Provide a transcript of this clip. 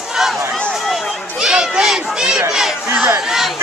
Be ready. Be ready.